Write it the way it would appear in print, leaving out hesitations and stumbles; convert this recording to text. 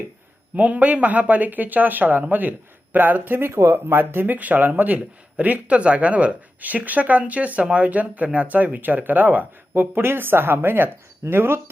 मुंबई महापालिकेच्या शाळांमधील प्राथमिक व माध्यमिक शाळांमधील रिक्त जागांवर शिक्षकांचे समायोजन करण्याचा विचार करावा व पुढील 6 महिन्यात निवृत्ती.